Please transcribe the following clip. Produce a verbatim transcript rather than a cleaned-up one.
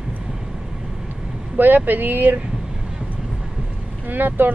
Voy a pedir una torta.